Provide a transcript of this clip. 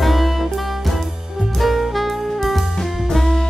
(no speech)